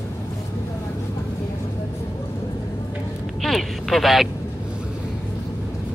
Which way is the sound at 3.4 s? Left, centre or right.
Centre.